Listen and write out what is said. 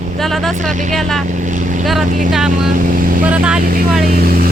झाला दसरा बी गेला, घरातली कामं, परत आली दिवाळी.